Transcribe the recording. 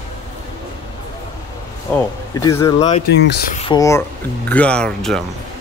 Oh, it is a lightings for garden.